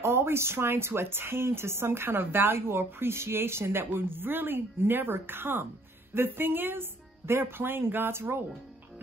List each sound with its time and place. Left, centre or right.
0.0 s speech: right